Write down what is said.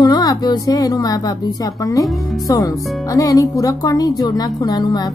ખૂણો આપ્યો છે, એનું માપ આપ્યું છે આપણને 100 અંશ અને એની પૂરક કોણની જોડના ખૂણાનું માપ.